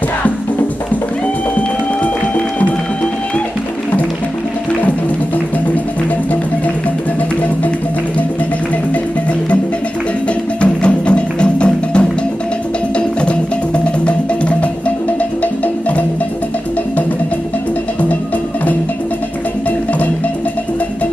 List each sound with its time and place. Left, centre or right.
10.6 s music: left
14.0 s music: left